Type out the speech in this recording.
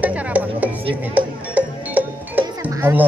Muslimin. Allah.